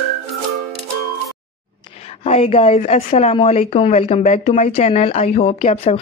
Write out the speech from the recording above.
Hi guys, अस्सलाम वालेकुम, welcome back to my channel. I hope कि आप सब।